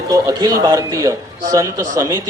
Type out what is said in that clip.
तो अखिल भारतीय संत समिती.